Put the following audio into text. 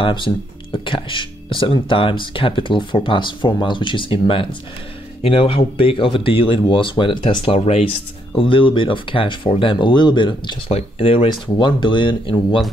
Times in cash, 7 times capital for past 4 months, which is immense. You know how big of a deal it was when Tesla raised a little bit of cash for them, a little bit, just like they raised 1 billion in one.